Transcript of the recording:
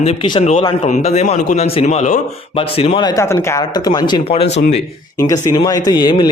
Sandeep Kishan role అంటూ ఉంటుందేమో అనుకున్నాను సినిమాలో. బట్ సినిమాలో అయితే అతని క్యారెక్టర్కి మంచి ఇంపార్టెన్స్ ఉంది. ఇంకా సినిమా అయితే ఏమి.